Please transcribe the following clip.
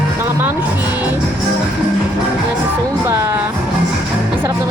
Mga mamshi, nagsusumba. Ang sarap naman.